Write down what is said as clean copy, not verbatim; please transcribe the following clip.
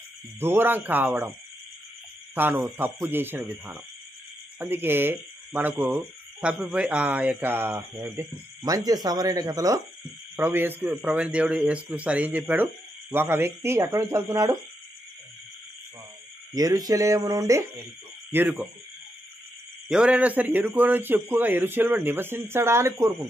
దూరం కావడం తాను తప్పు చేసిన విధానం. అందుకే మనకు తప్పిపోయి ఆ యొక్క ఏమిటి మంచి సమరైన కథలో ప్రభు అయిన దేవుడు యేసుక్రీస్తు ఏం చెప్పాడు? ఒక వ్యక్తి ఎక్కడి నుంచి వెళ్తున్నాడు? యెరూషలేము నుండి యెరికో. ఎవరైనా సరే యెరికో నుంచి ఎక్కువగా యెరూషలేములో నివసించడానికి కోరుకుంటారు.